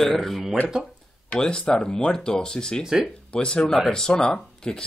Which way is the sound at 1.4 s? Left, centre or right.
Centre.